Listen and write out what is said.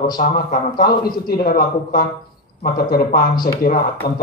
Bersama, karena kalau itu tidak dilakukan, maka ke depan saya kira akan.